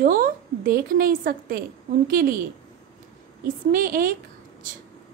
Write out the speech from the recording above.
जो देख नहीं सकते उनके लिए। इसमें एक।